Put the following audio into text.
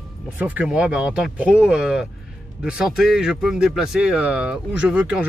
Bon, sauf que moi, en tant que pro de santé, je peux me déplacer où je veux, quand je